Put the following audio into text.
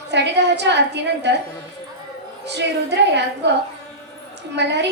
10:30च्या आरतीनंतर श्री रुद्रयाग व मल्हारी.